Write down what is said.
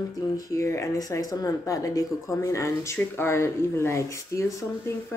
Something here, and it's like someone thought that they could come in and trick or even like steal something from.